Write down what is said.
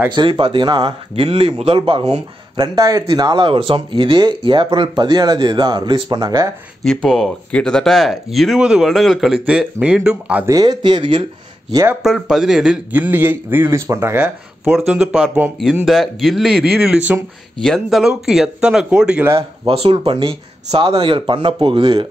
Actually பார்த்தீங்கன்னா கில்லி முதல் பாகமும் 2004 வருஷம் இதே ஏப்ரல் 17ஆம் தேதி தான் ரிலீஸ் பண்ணாங்க. இப்போது கிட்டத்தட்ட 20 வருடங்கள் கழித்து மீண்டும் அதே தேதியில் ஏப்ரல் 17 கில்லியை ரீரிலீஸ் பண்ணுறாங்க. பொறுத்து வந்து பார்ப்போம் இந்த கில்லி ரீரிலீஸும் எந்த அளவுக்கு எத்தனை கோடிகளை வசூல் பண்ணி சாதனைகள் பண்ண போகுது.